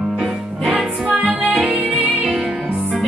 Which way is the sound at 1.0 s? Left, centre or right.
Right.